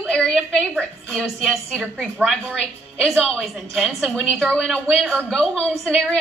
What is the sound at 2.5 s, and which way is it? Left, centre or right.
Speech, centre.